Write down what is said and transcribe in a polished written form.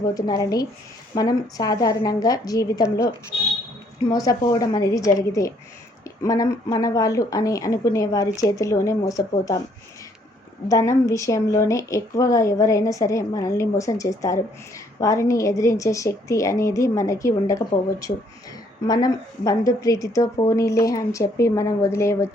పోతున్నారండి. మనం సాధారణంగా జీవితంలో మోసపోవడం అనేది జరిగితే మనం మన వాళ్ళు అని అనుకునే వారి చేతిలోనే మోసపోతాం. ధనం విషయంలోనే ఎక్కువగా ఎవరైనా సరే మనల్ని మోసం చేస్తారు. వారిని ఎదిరించే శక్తి అనేది మనకి ఉండకపోవచ్చు. మనం బంధుప్రీతితో పోనీలే అని చెప్పి మనం వదిలేయవచ్చు.